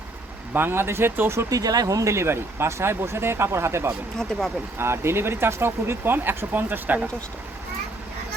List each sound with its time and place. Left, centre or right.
0.5 s speech: right
1.5 s speech: right
2.1 s speech: right
4.2 s speech: centre
4.8 s speech: right